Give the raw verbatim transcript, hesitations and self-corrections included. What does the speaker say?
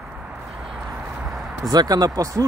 Законопослушный.